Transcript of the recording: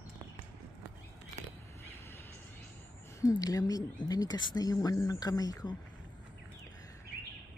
Lamig. Nanigas na yung ano ng kamay ko.